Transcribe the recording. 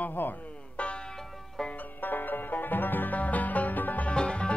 Heart.